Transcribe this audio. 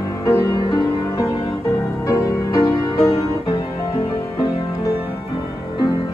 (no speech)